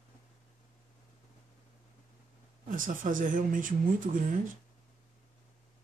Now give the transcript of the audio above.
Essa fase é realmente muito grande.